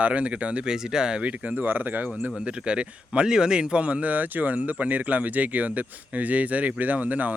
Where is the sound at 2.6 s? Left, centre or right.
Right.